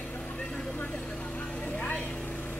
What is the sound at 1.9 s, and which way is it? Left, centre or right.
Vehicle, left.